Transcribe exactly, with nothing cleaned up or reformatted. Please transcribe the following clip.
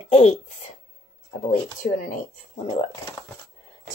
eighth, I believe, two and an eighth. Let me look.